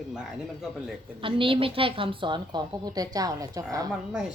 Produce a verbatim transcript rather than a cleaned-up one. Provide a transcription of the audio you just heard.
ขึ้นมา อันนี้มันก็เป็นเหล็กเป็น อันนี้ไม่ใช่คำสอนของพระพุทธเจ้าแหละเจ้าค่ะ มันไม่